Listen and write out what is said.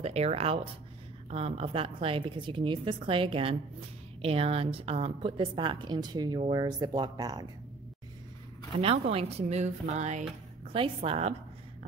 The air out of that clay, because you can use this clay again, and put this back into your Ziploc bag. I'm now going to move my clay slab.